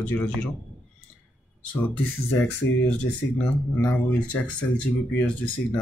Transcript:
00. So this is the XAUUSD signal. Now we will check sell GBPUSD signal.